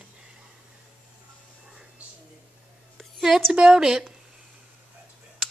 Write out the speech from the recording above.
But yeah, that's about it.